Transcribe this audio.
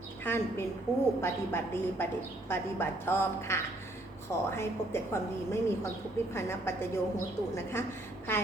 ท่านเป็นผู้ปฏิบัติดีปฏิบัติชอบค่ะ ขอให้พบแต่ความดีไม่มีความทุกข์นิพพานะปัจจโยโหตุนะคะภาย